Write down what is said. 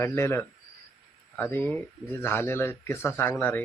घडलेलं आणि जे झालेलं किस्सा सांगणार आहे.